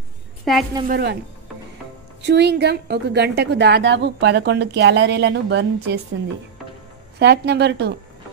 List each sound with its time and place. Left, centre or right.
0.5 s a woman's voice: centre
0.8 s a woman's voice: right
2.2 s a woman's voice: right
7.2 s a woman's voice: right